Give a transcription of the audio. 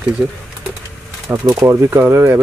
लीजिए आप लोग को और भी कलर।